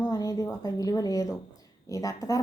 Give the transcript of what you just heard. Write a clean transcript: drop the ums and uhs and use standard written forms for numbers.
అనేది ఒక విలువ లేదు. ఈ దత్తకర్మ.